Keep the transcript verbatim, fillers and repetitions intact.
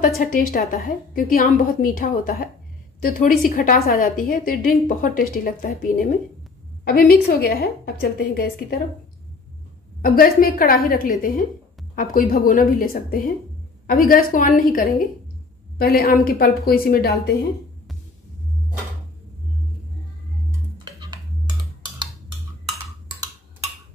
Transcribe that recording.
अच्छा टेस्ट आता है क्योंकि आम बहुत मीठा होता है तो थोड़ी सी खटास आ जाती है, तो ये ड्रिंक बहुत टेस्टी लगता है पीने में। अभी मिक्स हो गया है। अब चलते हैं गैस की तरफ। अब गैस में एक कढ़ाई रख लेते हैं, आप कोई भगोना भी ले सकते हैं। अभी गैस को ऑन नहीं करेंगे, पहले आम के पल्प को इसी में डालते हैं।